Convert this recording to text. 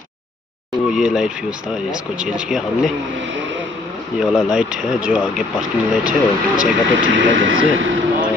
तो ये light fuse था, इसको चेंज किया हमने। ये वाला लाइट है जो आगे पार्किंग लाइट है और पीछे का तो ठीक है वैसे।